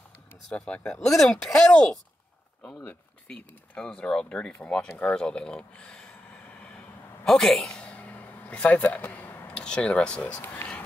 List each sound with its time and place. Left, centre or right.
0.5 s speech: centre
7.2 s a sound: centre; by 9.5 s left
9.5 s speech: centre